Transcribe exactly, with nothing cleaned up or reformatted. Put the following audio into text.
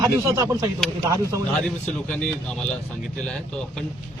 दहा दिवसाचं आपण सांगितलं होतं की दहा दिवसामध्ये दहा दिवस लोकांनी आम्हाला सांगितलेलं आहे, तो आपण.